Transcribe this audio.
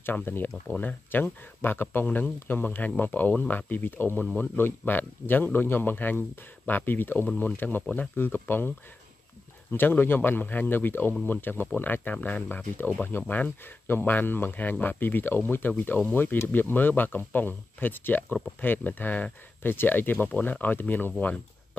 ចំធានាបងប្អូនណា។ អញ្ចឹងបាទកំប៉ុងហ្នឹងខ្ញុំបង្ហាញបងប្អូនបាទពីវីដេអូមុនមុនដូចបាទអញ្ចឹងដូចខ្ញុំបង្ហាញបាទពីវីដេអូមុនមុនអញ្ចឹងបងប្អូនណា គឺកំប៉ុងអញ្ចឹងដូចខ្ញុំបានបង្ហាញនៅវីដេអូមុនមុនអញ្ចឹងបងប្អូនអាចតាមដានបាទវីដេអូរបស់ខ្ញុំបាន។ ខ្ញុំបានបង្ហាញបាទពីវីដេអូមួយទៅវីដេអូមួយពីរបៀបមើលបាទកំប៉ុងភេសជ្ជៈគ្រប់ប្រភេទ មិនថាភេសជ្ជៈអីទេបងប្អូនណា ឲ្យតែមានរង្វាន់។